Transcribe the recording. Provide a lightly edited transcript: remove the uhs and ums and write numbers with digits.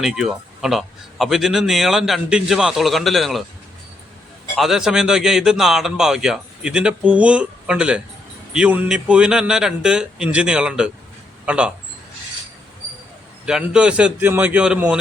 കാണിക്കുക കണ്ടോ. അപ്പോൾ ഇതിന് നീളം 2 ഇഞ്ച് മാത്രമുള്ളൂ, കണ്ടില്ലേ നിങ്ങൾ? അതേസമയം നോക്കിയാൽ ഇത് നാടൻ പാവയ്ക്ക. ഇതിന്റെ പൂവ് കണ്ടില്ലേ? ഈ ഉണ്ണിപ്പൂവിന് തന്നെ 2 ഇഞ്ച് നീളമുണ്ട് കണ്ടോ. 2 വയസ്സ് എത്തിയുമ്പോഴേക്കും ഒരു 3.